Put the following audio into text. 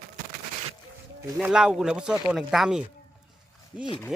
এখানে লাউ গুলো বুঝছো তো অনেক দামি। ই।